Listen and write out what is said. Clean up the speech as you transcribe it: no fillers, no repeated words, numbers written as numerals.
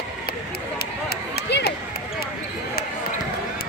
Give it.